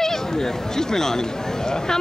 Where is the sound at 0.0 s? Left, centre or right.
Centre.